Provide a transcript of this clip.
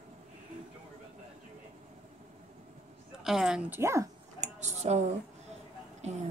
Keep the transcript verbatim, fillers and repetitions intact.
And yeah, so, and.